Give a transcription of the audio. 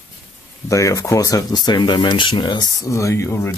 They of course have the same dimension as the original.